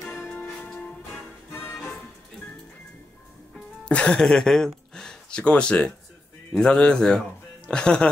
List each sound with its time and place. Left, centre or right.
1.5 s music: left
3.8 s speech: centre